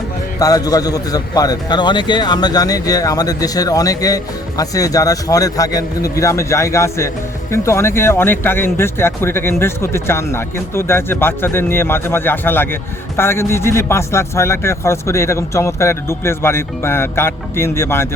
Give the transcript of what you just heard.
তারা যোগাযোগ করতে পারে। কারণ অনেকে আমরা জানি যে আমাদের দেশের অনেকে আছে যারা শহরে থাকেন কিন্তু গ্রামে জায়গা আছে, কিন্তু অনেকে অনেক টাকা ইনভেস্ট, 1 কোটি টাকা ইনভেস্ট করতে চান না, কিন্তু দেখা যাচ্ছে বাচ্চাদের নিয়ে মাঝে মাঝে আসা লাগে, তারা কিন্তু ইজিলি 5 লাখ 6 লাখ টাকা খরচ করে এরকম চমৎকার একটা ডুপ্লেক্স বাড়ি কাঠ টিন দিয়ে বানাতে।